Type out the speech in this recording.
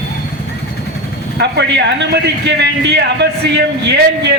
அப்படி அனுமதிக்க வேண்டிய அவசியம் ஏன்?